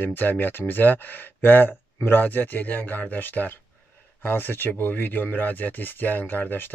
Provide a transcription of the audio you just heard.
Cəmiyyətimizə və müraciət edən qardaşlar, hansı ki bu video müraciəti istəyən qardaşlar.